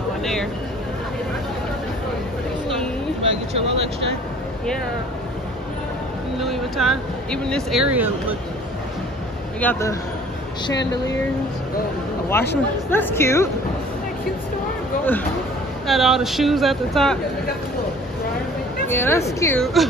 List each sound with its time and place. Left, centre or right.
0.2 s a sound: centre
3.2 s vehicle: right
6.4 s speech: centre
9.6 s speech: centre
12.3 s speech: centre
15.9 s speech: centre
18.9 s speech: centre
19.6 s speech: centre